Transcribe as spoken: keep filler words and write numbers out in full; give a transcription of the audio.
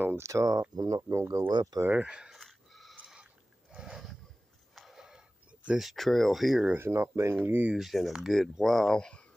On the top, I'm not gonna go up there. This trail here has not been used in a good while.